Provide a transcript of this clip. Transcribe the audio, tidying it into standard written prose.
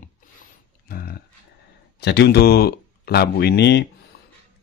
Nah, jadi untuk lampu ini.